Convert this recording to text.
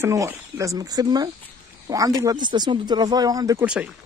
في ال noir، لازمك خدمة وعندك l'attestation de travail وعندك كل شيء.